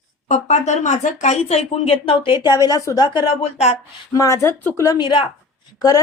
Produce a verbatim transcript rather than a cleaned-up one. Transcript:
पप्पा तर माझं काहीच ऐकून घेत नव्हते. त्यावेळेला सुधाकरराव बोलतात, माझंच चुकलं मीरा, खरं.